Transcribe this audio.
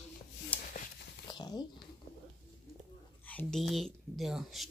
Okay. I did the